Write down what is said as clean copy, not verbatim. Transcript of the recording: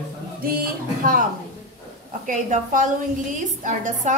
D. Ham. Okay, the following list are the